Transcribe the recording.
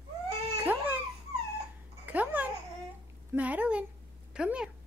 Come on. Come on. Madeline, come here.